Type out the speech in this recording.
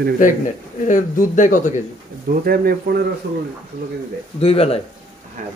Pregnant. দুধ দেয় কত কেজি? দুধ এমনি 15-16 কেজি দেয় দুই বেলায়। হ্যাঁ।